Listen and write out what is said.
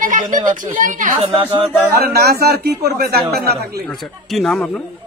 আরে না স্যার, কি করবে ডাক্তার না থাকলে? আচ্ছা, কি নাম আপনার?